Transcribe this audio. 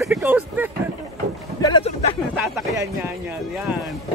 Coaster. Yan lang sunod ng sasakyan niya, yan.